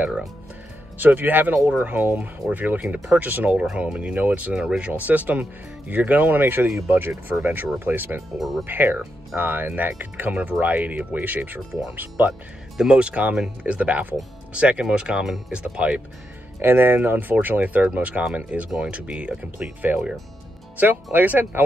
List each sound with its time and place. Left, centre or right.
0.9 s speech: right
8.4 s speech: centre
8.6 s speech: right
12.7 s speech: centre
16.6 s speech: right